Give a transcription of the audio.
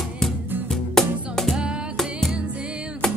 So nothing's in.